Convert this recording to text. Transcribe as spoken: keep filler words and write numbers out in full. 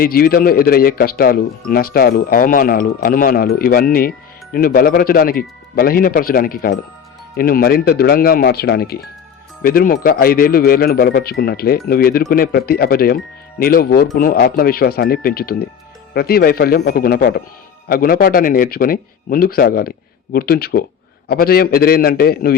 నీ జీవితంలో ఎదురయ్యే కష్టాలు, నష్టాలు, అవమానాలు, అనుమానాలు ఇవన్నీ నిన్ను బలపరచడానికి, బలహీనపరచడానికి కాదు, నిన్ను మరింత దృఢంగా మార్చడానికి. వెదురు మొక్క ఐదేళ్లు వేర్లను బలపరుచుకున్నట్లే నువ్వు ఎదుర్కొనే ప్రతి అపజయం నీలో ఓర్పును, ఆత్మవిశ్వాసాన్ని పెంచుతుంది. ప్రతి వైఫల్యం ఒక గుణపాఠం. ఆ గుణపాఠాన్ని నేర్చుకుని ముందుకు సాగాలి. గుర్తుంచుకో, అపజయం ఎదురైందంటే నువ్వు.